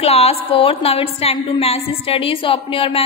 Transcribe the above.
Class 4th. Now it's time to math study. So open your math.